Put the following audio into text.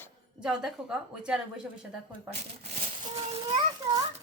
যাও দেখো গা, ওই চেয়ারে বসে বসে দেখো ওই পাশে। তুমি নিয়ে আসো।